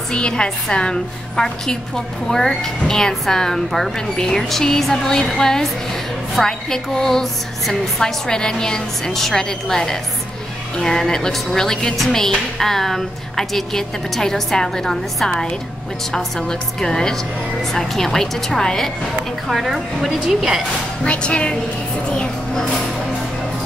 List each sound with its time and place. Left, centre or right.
0.1 s speech: centre
19.5 s a woman's voice: centre
21.0 s speech: left